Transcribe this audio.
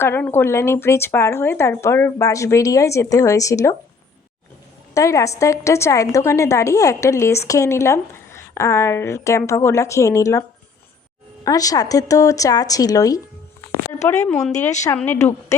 কারণ কল্যাণী ব্রিজ পার হয়ে তারপর বাঁশবেড়িয়ায় যেতে হয়েছিল। তাই রাস্তায় একটা চায়ের দোকানে দাঁড়িয়ে একটা লেস খেয়ে নিলাম আর ক্যাম্পা কোলা খেয়ে নিলাম, আর সাথে তো চা ছিলই। তারপরে মন্দিরের সামনে ঢুকতে।